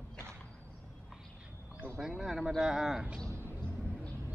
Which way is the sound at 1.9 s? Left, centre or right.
Centre.